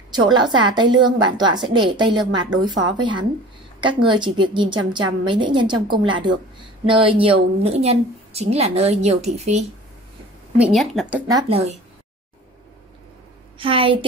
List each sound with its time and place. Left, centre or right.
0.1 s a woman's voice: centre
10.6 s speech: centre; by 11.7 s right
13.6 s a woman's voice: centre